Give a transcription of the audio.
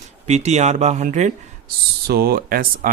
PTR by 100. So SI